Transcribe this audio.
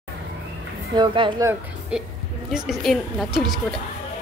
Yo guys, look. This is in Nativity Square.